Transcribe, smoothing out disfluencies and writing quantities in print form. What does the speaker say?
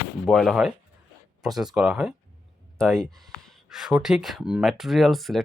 Boil হয়, process করা হয়। তাই সঠিক ম্যাটেরিয়াল সিলেক্ট।